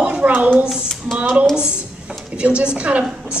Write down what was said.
All of Raul's models, if you'll just kind of